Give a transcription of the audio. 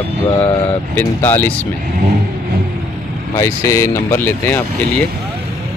45 में। भाई से नंबर लेते हैं आपके लिए।